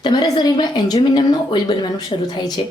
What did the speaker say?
તમારા શરીરમાં એન્જોમિન નામનો ઓઇલ બનવાનું શરૂ થાય છે.